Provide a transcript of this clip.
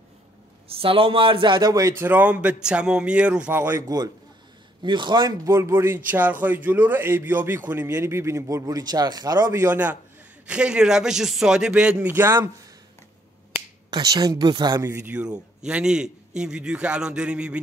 سلام و عرض ادب و احترام به تمامی رفقای گل. می‌خوایم بلبرینگ چرخهای جلو رو عیبیابی کنیم، یعنی ببینیم بلبرینگ چرخ خرابه یا نه. خیلی روش ساده بهت می‌گم، قشنگ بفهمی ویدیو رو. یعنی این ویدیو که الان داری می‌بینی.